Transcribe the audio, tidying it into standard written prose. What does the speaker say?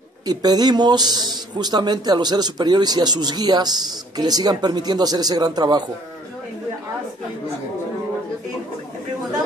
Y pedimos justamente a los seres superiores y a sus guías que le sigan permitiendo hacer ese gran trabajo. And we are asking.